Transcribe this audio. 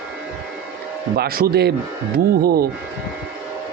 Basudeb Guha.